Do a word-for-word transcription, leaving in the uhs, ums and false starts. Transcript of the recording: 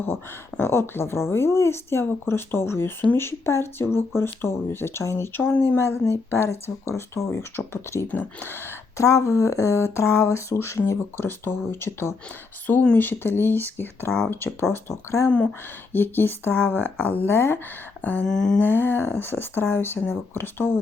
От лавровий лист я використовую, суміші перців використовую, звичайний чорний мелений перець використовую, якщо потрібно. Трави, трави сушені використовую, чи то суміш італійських трав, чи просто окремо якісь трави, але не стараюся не використовувати.